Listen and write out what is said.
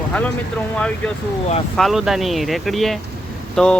હાલો મિત્રો, હું આવી ગયો છું આ ફાલુદાની રેકડીએ. તો.